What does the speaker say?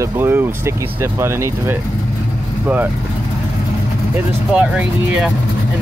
The glue and sticky stuff underneath of it. But there's a spot right here.